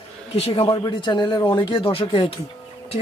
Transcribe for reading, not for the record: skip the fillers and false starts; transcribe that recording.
কৃষি খামার বিডি চ্যানেলের অনেকেই দর্শক একই। ঠিক।